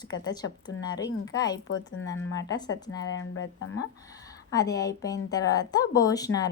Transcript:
కథ చెప్తున్నారు. ఇంకా అయిపోతుంది అనమాట సత్యనారాయణ వ్రతము. అది అయిపోయిన తర్వాత భోజనాలు.